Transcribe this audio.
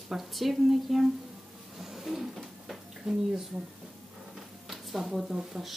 Спортивные. К низу свободного.